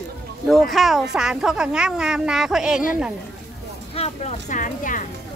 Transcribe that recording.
ดูข้าวสารเขาก็งามงามนาเขาเองนั่นน่ะ ข้าวปลอดสารจ้ะ